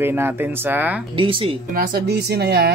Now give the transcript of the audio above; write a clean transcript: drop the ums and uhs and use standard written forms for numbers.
Natin sa DC. Nasa DC na yan.